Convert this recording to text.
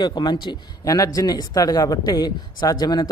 ఒక మంచి ఎనర్జీని ఇస్తాడు. కాబట్టి సాధ్యమైనంత.